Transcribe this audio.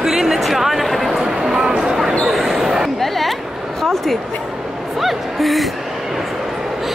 قولي لنا جوعانة حبيبتي. بلى. خالتي. صدق.